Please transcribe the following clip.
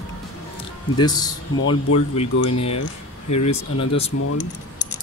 This small bolt will go in here. Here is another small.